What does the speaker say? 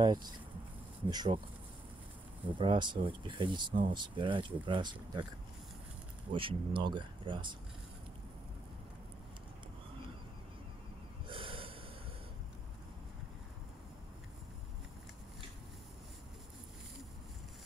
Мешок, выбрасывать, приходить снова, собирать, выбрасывать. Так очень много раз.